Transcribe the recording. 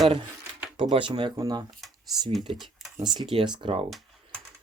Тепер побачимо, як вона світить, наскільки яскраво.